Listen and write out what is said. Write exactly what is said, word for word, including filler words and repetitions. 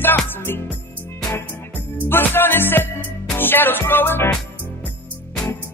Talk to me. The sun is setting, shadows growing.